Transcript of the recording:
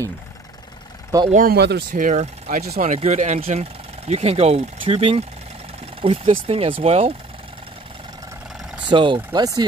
But warm weather's here. I just want a good engine. You can go tubing with this thing as well. So let's see.